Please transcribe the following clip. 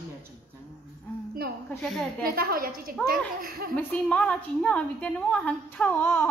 No, Có sẽ để người ta hỏi giá trị chẳng chăng. Mình xin mó là chỉ nhỏ vì tiền nó hắn thâu.